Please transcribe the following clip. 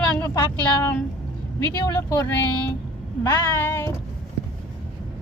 வாங்க பார்க்கலாம். வீடியோவில் போடுறேன். பாய்.